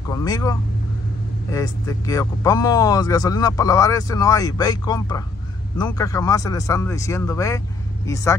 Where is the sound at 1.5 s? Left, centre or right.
Centre.